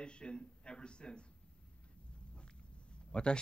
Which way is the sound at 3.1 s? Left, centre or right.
Left.